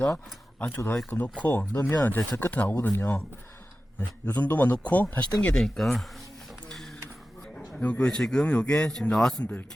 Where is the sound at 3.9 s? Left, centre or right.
Left.